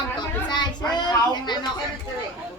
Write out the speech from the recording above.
ผู้ชายเชื่อยังนั้นเนาะ